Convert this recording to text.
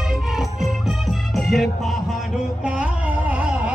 ये पहाड़ों का।